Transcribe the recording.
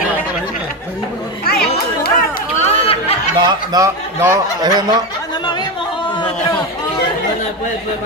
No, no, no, ese no. No lo vimos otro. No puede.